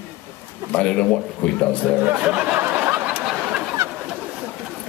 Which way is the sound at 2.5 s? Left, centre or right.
Right.